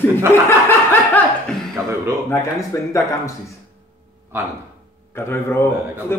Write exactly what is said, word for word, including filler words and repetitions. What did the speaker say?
εκατό ευρώ. Να κάνεις πενήντα κάμψεις. Άνετα. εκατό ευρώ. Ναι, εκατό.